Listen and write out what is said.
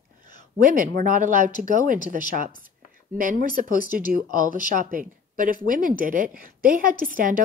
Women were not allowed to go into the shops. Men were supposed to do all the shopping, but if women did it, they had to stand.